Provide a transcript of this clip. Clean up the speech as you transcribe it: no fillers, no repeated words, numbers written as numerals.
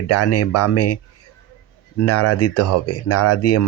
ডানে বামে নাড়া দিতে হবে। নাড়া দিয়ে।